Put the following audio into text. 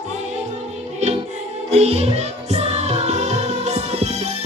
దేవుని బిడ్డగా జీవించు.